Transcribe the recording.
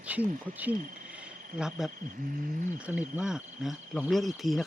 ชิ่งโคชชิ่ง หลับแบบสนิทมากนะลองเรียกอีกทีนะ